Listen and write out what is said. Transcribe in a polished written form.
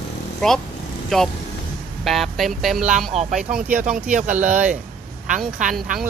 ครบจบ แบบเต็มเต็มลำออกไปท่องเที่ยวท่องเที่ยวกันเลย ทั้งคันทั้ง